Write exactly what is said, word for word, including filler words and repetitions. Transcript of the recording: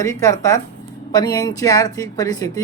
तरी करतात, पण यांची आर्थिक परिस्थिती.